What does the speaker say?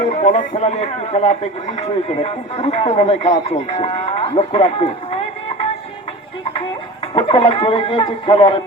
পলক ফেলালে একটি খেলা আপনাকে মিস হয়ে যাবে। খুব গুরুত্বপূর্ণ খেলা চলছে, লক্ষ্য রাখবেন। ফুটবলার চলে গিয়েছে খেলোয়াড়ের।